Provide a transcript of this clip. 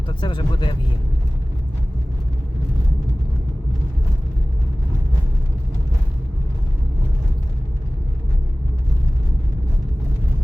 То це вже буде обгін.